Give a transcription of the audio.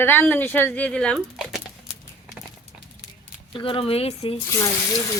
রাঁধুনি সস দিয়ে দিলাম। গরম হয়ে গেছে, মাছ দিয়ে দিলাম।